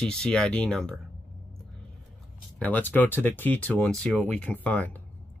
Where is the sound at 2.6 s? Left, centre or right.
Centre.